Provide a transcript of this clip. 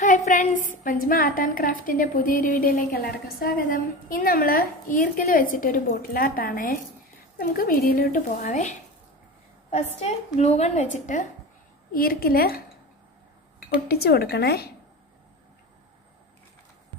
Hi friends, Manjima art and ക്രാഫ്റ്റിന്റെ പുതിയൊരു വീഡിയോയിലേക്ക് എല്ലാവർക്കും സ്വാഗതം. ഇന്ന് നമ്മൾ ഈർക്കിൽ വെച്ചിട്ടൊരു ബോട്ടിൽ ആർട്ടാണേ. നമുക്ക് വീഡിയോയിലോട്ട് പോകാവേ. First glue gun വെച്ചിട്ട് ഈർക്കിൽ ഒട്ടിച്ചു കൊടുക്കണേ.